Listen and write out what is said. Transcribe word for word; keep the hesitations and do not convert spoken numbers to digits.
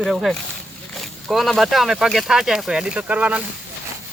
રહેવું છે. કોનો બતાવ, અમે પગે થાચે, કોઈ હેડી તો કરવાના નથી.